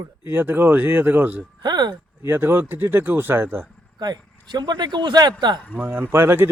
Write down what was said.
येतगाव, हे येतगावचं. हां. येतगाव किती टक्के ऊस आहे आता? काय, 100% ऊस आहे आत्ता. मग आणि पहिला किती?